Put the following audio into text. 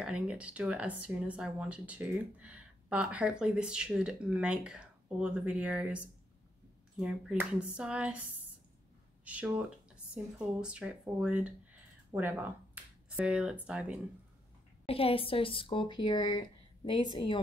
I didn't get to do it as soon as I wanted to, but hopefully this should make all of the videos, you know, pretty concise, short, simple, straightforward, whatever. So let's dive in. Okay, so Scorpio, these are your